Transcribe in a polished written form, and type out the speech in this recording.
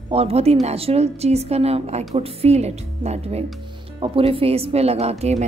और बहुत ही नेचुरल चीज़ का ना I could feel it that way. और पूरे फेस पे लगा के।